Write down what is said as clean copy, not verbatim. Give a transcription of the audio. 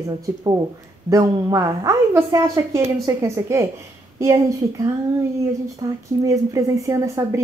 Tipo, dão uma: "Ai, você acha que ele não sei o que, não sei o que?" E a gente fica: "Ai, a gente tá aqui mesmo presenciando essa briga."